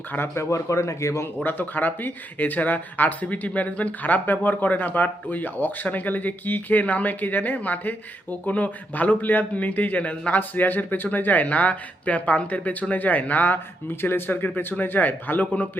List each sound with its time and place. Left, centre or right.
0.1 s speech: left
0.5 s speech: left
1.5 s speech: left